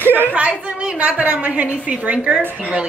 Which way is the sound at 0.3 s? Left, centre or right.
Right.